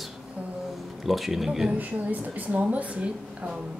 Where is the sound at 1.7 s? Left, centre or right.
Right.